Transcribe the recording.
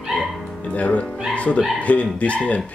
In error. So the pain, dyspnea and